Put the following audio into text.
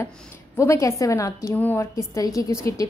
वो मैं कैसे बनाती हूँ और किस तरीके की उसकी टिप्स।